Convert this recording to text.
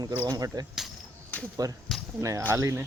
કરવા માટે ઉપર અને હાલીને.